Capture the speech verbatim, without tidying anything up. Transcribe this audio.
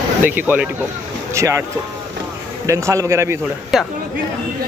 देखिए क्वालिटी को, छः आठ सौ। डंखाल वगैरह भी थोड़ा क्या।